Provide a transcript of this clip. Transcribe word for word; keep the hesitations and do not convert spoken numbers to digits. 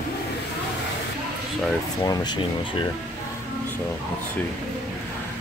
Sorry, floor machine was here. So let's see.